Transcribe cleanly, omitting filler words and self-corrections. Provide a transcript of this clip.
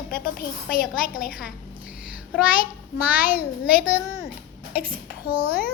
Peppa Pig ประโยคแรกกันเลยค่ะ Ride my little explorer.